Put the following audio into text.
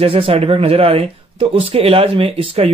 जैसे side effect नजर आ रहे हैं, तो उसके इलाज में इसका।